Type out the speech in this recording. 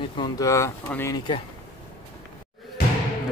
Mit mond a nénike?